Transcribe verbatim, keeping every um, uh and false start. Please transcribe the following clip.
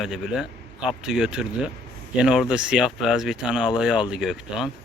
Bile. Kaptı götürdü. Gene orada siyah beyaz bir tane alayı aldı Gökdoğan.